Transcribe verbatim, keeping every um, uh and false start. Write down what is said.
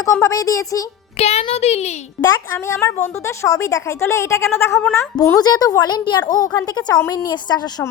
এরকম ভাবেই দিয়েছি। কেন দিলি? দেখ, আমি আমার বন্ধুদের সবই দেখাই, তাহলে এটা কেন দেখাবো না? বনু যেহেতু ভলেন্টিয়ার, ও ওখান থেকে চাউমিন নিয়ে এসছে আসার সময়।